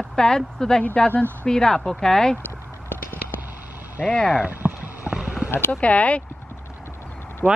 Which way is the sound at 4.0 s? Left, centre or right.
Left.